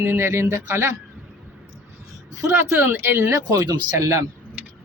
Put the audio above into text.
Elinde kalem. Fırat'ın eline koydum sellem.